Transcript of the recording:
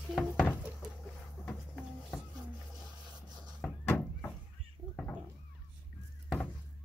Two.